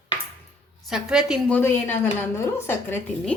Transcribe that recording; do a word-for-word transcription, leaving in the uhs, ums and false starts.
ಸಕ್ಕರೆ ತಿನ್ಬೋದು, ಏನಾಗಲ್ಲ ಅನ್ನೋರು ಸಕ್ಕರೆ ತಿನ್ನಿ.